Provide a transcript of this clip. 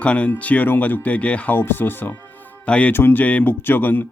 하는 지혜로운 가족 되게 하옵소서. 나의 존재의 목적은